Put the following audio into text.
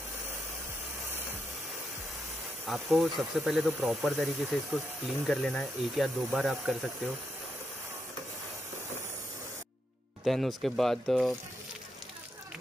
आपको सबसे पहले तो प्रॉपर तरीके से इसको क्लीन कर लेना है, एक या दो बार आप कर सकते हो। Then उसके बाद।